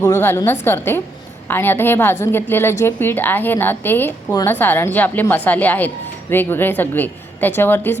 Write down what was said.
गूळ घालूनच करते. आणि आता हे भाजून घेतलेलं जे पीठ आहे ना, ते पूर्ण सारण जे आपले मसाले आहेत वेगवेगळे सगळे त्याच्यावरतीच.